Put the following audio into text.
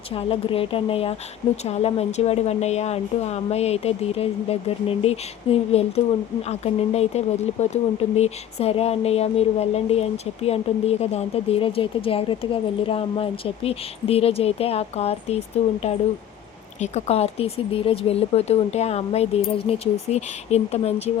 చాలా గ్రేట్ అన్నయ్య, నువ్వు చాలా మంచివాడివి అన్నయ్య అంటూ ఆ అమ్మాయి అయితే ధీరజ్ దగ్గర నుండి వెళ్తూ అక్కడి నుండి అయితే వదిలిపోతూ ఉంటుంది. సరే అన్నయ్య మీరు వెళ్ళండి అని చెప్పి అంటుంది. ఇక దాంతో ధీరజ్ అయితే జాగ్రత్తగా వెళ్ళిరా అమ్మ అని చెప్పి ధీరజ్ అయితే ఆ కార్ తీస్తూ ఉంటాడు. ఇక కార్ తీసి ధీరజ్ వెళ్ళిపోతూ ఉంటే ఆ అమ్మాయి ధీరజ్ని చూసి ఇంత మంచి.